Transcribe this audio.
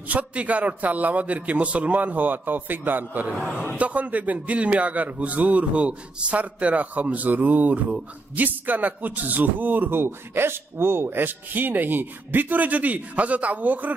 সত্যিকার অর্থে আল্লাহ আমাদেরকে মুসলমান হওয়া তৌফিক দান করেন। তখন দেখবেন দিল মে আগার হুজুর হো, সর তেরা খম জরুর হো, জিসকা না কুছ জুহুর হো, এশক ও এশক হি नहीं। ভিতরে যদি হযরত আবু বকর।